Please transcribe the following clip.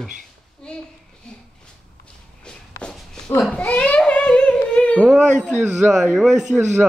Ой. Ой, съезжай, ой, съезжай.